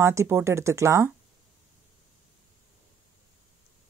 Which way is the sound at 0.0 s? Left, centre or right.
Centre.